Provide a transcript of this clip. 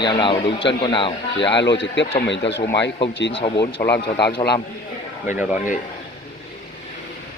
Anh em nào đúng chân con nào thì alo trực tiếp cho mình theo số máy 0964 65 68 65. Mình là Đoàn Nghị.